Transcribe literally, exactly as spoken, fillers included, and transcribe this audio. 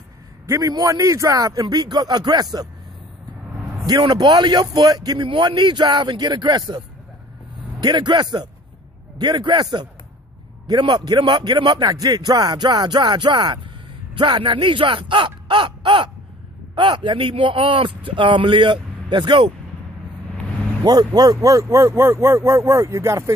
Give me more knee drive and be aggressive. Get on the ball of your foot. Give me more knee drive and get aggressive. Get aggressive. Get aggressive. Get him up. Get him up. Get him up. Now, drive, drive, drive, drive. Drive. Now, knee drive. Up, up, up, up. I need more arms, uh, Malia. Let's go. Work, work, work, work, work, work, work, work. You got to fix.